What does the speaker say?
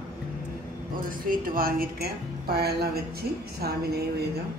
ஒரு ஸ்வீட்டு வாங்கியிருக்கேன். பழம்லாம் வச்சு சாமி நெய்வேத்தியம்.